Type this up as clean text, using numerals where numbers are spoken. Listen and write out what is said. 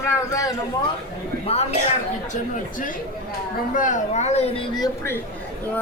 அதனால தான் என்னமோ மாமியார் கிச்சன் வச்சு ரொம்ப வாழை இது எப்படி?